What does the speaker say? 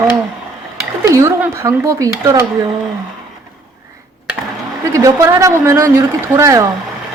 근데 이런 방법이 있더라고요. 이렇게 몇 번 하다 보면은 이렇게 돌아요.